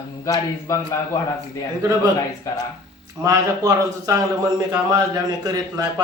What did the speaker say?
गाडीच बंगला घोडाच द्या. इकडं बघ. काहीच करा. माझ्या पोरांचं चांगलं मन मी का माझल्याने करीत नाही.